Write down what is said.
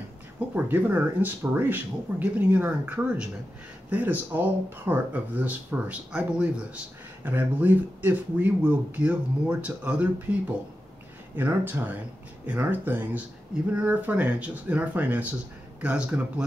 What we're giving our inspiration, what we're giving in our encouragement, that is all part of this verse. I believe this. And I believe if we will give more to other people in our time, in our things, even in our finances, God's going to bless.